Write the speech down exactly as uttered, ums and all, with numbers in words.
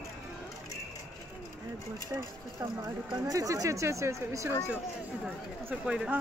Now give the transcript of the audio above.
え、ご車室さんもあるかな。違う違う違う違う違う、後ろ後ろ。あそこいる。